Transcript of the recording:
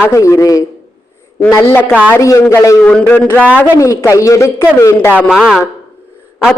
இரு. நல்ல காரியங்களை ஒன்றொன்றாக நீ கையெடுக்க வேண்டாமா?